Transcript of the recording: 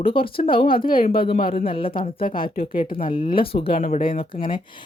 കുറച്ചുണ്ടാവും, അത് കഴിയുമ്പോൾ അത് മാറി നല്ല തണുത്ത കാറ്റൊക്കെ ആയിട്ട് നല്ല സുഖമാണ് ഇവിടെ എന്നൊക്കെ ഇങ്ങനെ.